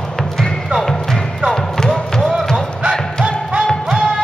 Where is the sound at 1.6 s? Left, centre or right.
Centre.